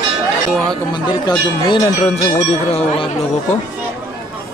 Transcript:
तो वहाँ का मंदिर का जो मेन एंट्रेंस है वो दिख रहा होगा आप लोगों को।